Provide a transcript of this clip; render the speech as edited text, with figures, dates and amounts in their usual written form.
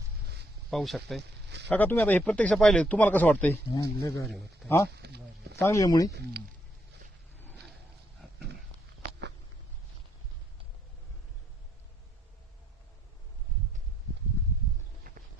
पाहू शकताय. काका, तुम्ही आता हे प्रत्यक्ष पाहिले, तुम्हाला कसं वाटतंय? लय भारी वाटतंय. हा, चांगली आहे मुळी.